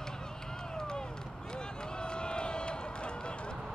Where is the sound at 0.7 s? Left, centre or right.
Left.